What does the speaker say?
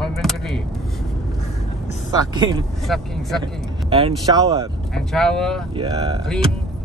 Complimentary. Sucking. Sucking, sucking. And shower. And shower. Yeah. Clean.